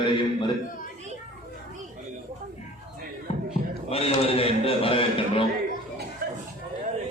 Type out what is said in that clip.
வருக வருக என்று வரவேற்கின்றோம்.